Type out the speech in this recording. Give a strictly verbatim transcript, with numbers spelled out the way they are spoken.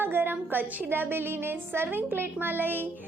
ગરમ કચ્છી દાબેલીને સર્વિંગ પ્લેટમાં લઈ.